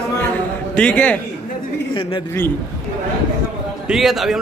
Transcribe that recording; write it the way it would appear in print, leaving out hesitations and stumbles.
ठीक है, नदवी, ठीक है। तो अभी हम।